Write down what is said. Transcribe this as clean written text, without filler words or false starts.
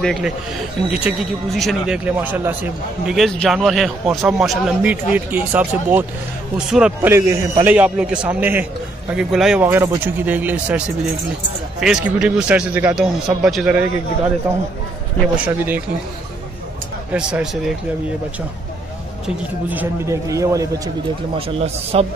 देख ले, इनकी चक्की की पोजीशन ही देख ले, माशाल्लाह से बिगेस्ट जानवर है और सब माशाल्लाह मीट वीट के हिसाब से बहुत खूबसूरत पले हुए हैं। पले ही आप लोग के सामने है। बाकी गुलाई वगैरह बच्चों की देख ले, इस साइड से भी देख ले, फेस की ब्यूटी भी उस साइड से दिखाता हूँ। सब बच्चे ज़रा एक एक दिखा देता हूँ। ये बच्चा भी देख लें, इस साइड से देख ले, अभी ये बच्चा चक्की की पोजीशन भी देख ले, ये वाले बच्चे भी देख ले, माशाल्लाह सब।